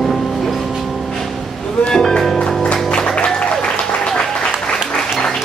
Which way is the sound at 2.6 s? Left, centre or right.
Left.